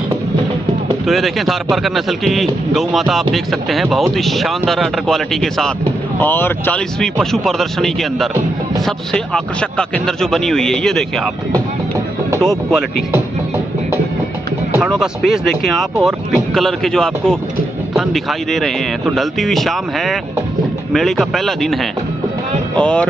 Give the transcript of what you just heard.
तो ये देखें थारपारकर नस्ल की गौ माता आप देख सकते हैं, बहुत ही शानदार अडर क्वालिटी के साथ और 40वीं पशु प्रदर्शनी के अंदर सबसे आकर्षक का केंद्र जो बनी हुई है। ये देखें आप टॉप क्वालिटी, थनों का स्पेस देखें आप, और पिंक कलर के जो आपको थन दिखाई दे रहे हैं। तो ढलती हुई शाम है, मेले का पहला दिन है और।